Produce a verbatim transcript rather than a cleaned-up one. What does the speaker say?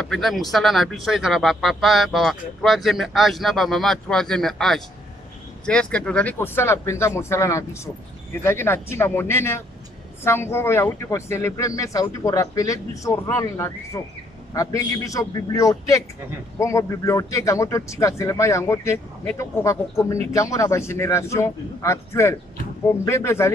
Mpenza mosala na biso ezala bapapa ba troisième âge na bamama troisième âge, est-ce tozali kosala mpenza mosala na biso? Ezalaki na ntina monene. Sango oyo awuti kocélébrer messe, awuti korappeler biso rôle na biso, abengi biso bibliothèque. Bongo bibliothèque yango, totika selema yango te, me tokoka kocommuniquer yango na bagénération actuelle, mpo mbebe ezali.